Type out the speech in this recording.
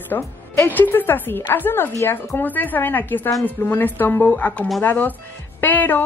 Esto. El chiste está así, hace unos días, como ustedes saben, aquí estaban mis plumones Tombow acomodados, pero